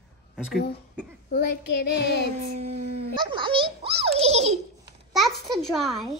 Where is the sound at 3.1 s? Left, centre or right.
Centre.